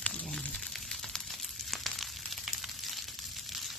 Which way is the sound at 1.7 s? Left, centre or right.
Centre.